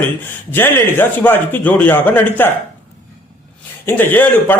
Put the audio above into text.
ஜெயலலிதா சிவாஜிக்கு ஜோடியாக நடித்தார். இந்த 7 பட.